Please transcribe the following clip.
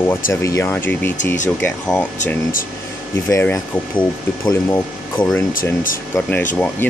Whatever, your IGBTs will get hot and your variac will be pulling more current and God knows what. You